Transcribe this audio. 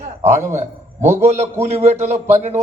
ఆగమే. మొగోళ్ళ కూలి వేటలో 12.